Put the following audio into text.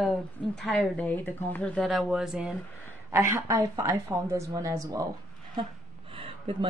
Entire day, the concert that I was in, I found this one as well with my.